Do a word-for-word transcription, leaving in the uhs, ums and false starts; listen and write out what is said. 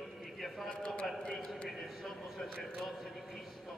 Che ti ha fatto partecipe del sommo sacerdozio di Cristo.